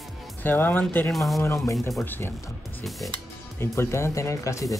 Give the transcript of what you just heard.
Se va a mantener más o menos un 20%. Así que lo importante es tener casi de